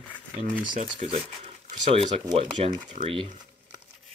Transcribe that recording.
in these sets, because like Cresselia is like what, Gen 3?